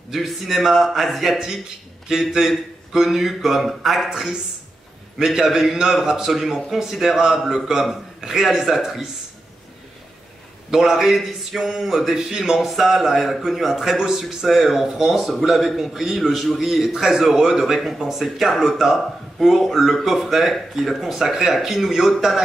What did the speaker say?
Du cinéma asiatique qui était connue comme actrice, mais qui avait une œuvre absolument considérable comme réalisatrice, dont la réédition des films en salle a connu un très beau succès en France. Vous l'avez compris, le jury est très heureux de récompenser Carlotta pour le coffret qu'il a consacré à Kinuyo Tanaka.